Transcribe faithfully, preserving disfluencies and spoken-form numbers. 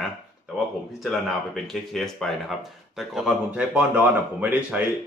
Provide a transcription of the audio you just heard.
แต่ว่าผมพิจารณาไปเป็นเคสๆไปนะครับ แต่ก่อนผมใช้ป้อน DOS อ่ะผมไม่ได้ใช้